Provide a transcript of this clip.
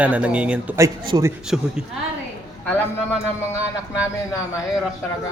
Na nanginginto. Ay, sorry, sorry. Alam naman ng mga anak namin na mahirap talaga.